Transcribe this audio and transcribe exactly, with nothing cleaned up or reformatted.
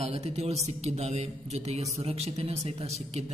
ಅಗತ್ಯತೆಗಳು ಸಿಕ್ಕಿದ್ದಾವೆ, ಜೊತೆಗೆ ಸುರಕ್ಷತೆಯೂ ಸಹಿತ ಸಿಕ್ಕಿದ್ದ.